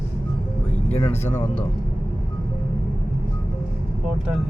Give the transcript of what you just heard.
இங்கே நினச்சி தானே வந்தோம். ஹோட்டல்.